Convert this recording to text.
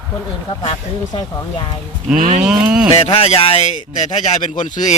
คนอื่นเขาฝากซื้อไม่ใช่ของยายนะ แต่ถ้ายายเป็นคนซื้อ